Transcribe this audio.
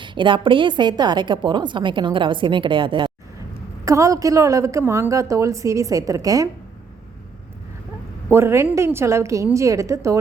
இதை அப்படியே சேர்த்து அரைக்க போகிறோம், சமைக்கணுங்கிற அவசியமே கிடையாது. 1/4 கிலோ அளவுக்கு மாங்காய் தோல் சீவி சேர்த்துருக்கேன். ஒரு 2 இன்ச் அளவுக்கு இஞ்சி எடுத்து தோல்